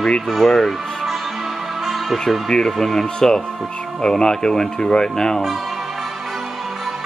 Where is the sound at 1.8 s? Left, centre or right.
Centre.